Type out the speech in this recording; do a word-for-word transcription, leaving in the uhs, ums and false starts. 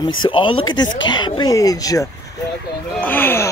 Let me see. Oh, look at this cabbage. Oh.